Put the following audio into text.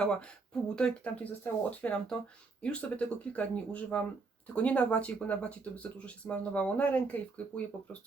Pół butelki tamtej zostało, otwieram to i już sobie tego kilka dni używam, tylko nie na wacik, bo na wacik to by za dużo się zmarnowało, na rękę i wklepuję po prostu.